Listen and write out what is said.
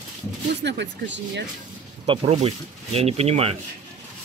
Вкусно хоть скажи, нет? Попробуй, я не понимаю.